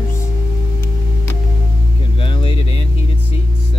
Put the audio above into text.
Again, ventilated and heated seats.